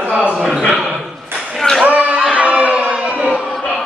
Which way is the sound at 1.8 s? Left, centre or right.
Right.